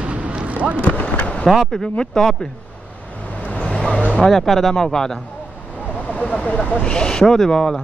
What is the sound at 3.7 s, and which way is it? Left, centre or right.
Vehicle, centre.